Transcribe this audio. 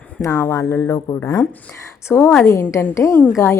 నా వాళ్ళల్లో కూడా. సో అది ఏంటంటే ఇంకా.